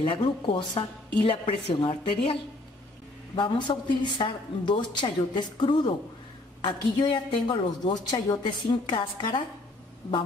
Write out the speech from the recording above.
La glucosa y la presión arterial. Vamos a utilizar 2 chayotes crudos. Aquí yo ya tengo los 2 chayotes sin cáscara.